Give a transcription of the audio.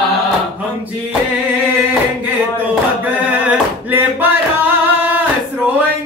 हम जिएंगे तो अगले बरस रोएंगे।